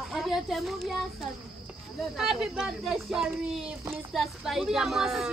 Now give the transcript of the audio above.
Ebyo temubyasabye. Happy birthday, Sharif, Mr. Spiderman.